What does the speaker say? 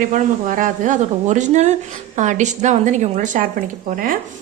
போல் நமக்கு வராது. அதோட ஒரிஜினல் டிஷ் தான் வந்து இன்றைக்கி உங்களோட ஷேர் பண்ணிக்க போகிறேன்.